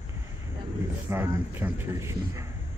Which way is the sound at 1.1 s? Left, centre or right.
Centre.